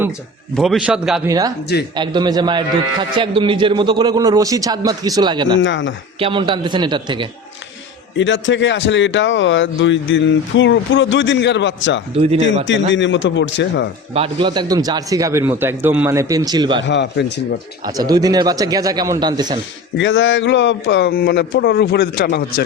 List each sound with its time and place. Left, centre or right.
0.5 s a man's voice: centre
1.3 s a man's voice: centre
5.5 s speech: left
6.1 s a man's voice: right
8.2 s speech: left
12.1 s a man's voice: right
12.9 s speech: left
14.1 s a man's voice: right
16.8 s speech: left
17.8 s a man's voice: centre
20.0 s speech: left